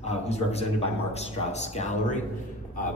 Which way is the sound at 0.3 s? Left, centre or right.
Centre.